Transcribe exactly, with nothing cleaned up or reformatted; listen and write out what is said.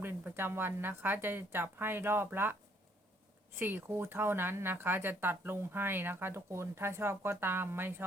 เด่นประจำวันนะคะ จะจับให้รอบละ สี่คู่เท่านั้นนะคะ จะตัดลงให้นะคะ ทุกคนถ้าชอบก็ตามไม่ชอบ